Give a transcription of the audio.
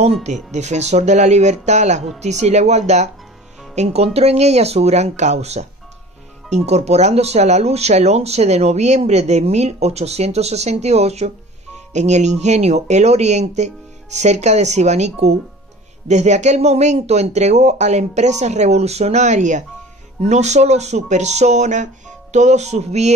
Monte, defensor de la libertad, la justicia y la igualdad, encontró en ella su gran causa, incorporándose a la lucha el 11 de noviembre de 1868 en el ingenio El Oriente, cerca de Sibanicú. Desde aquel momento entregó a la empresa revolucionaria no solo su persona, todos sus bienes.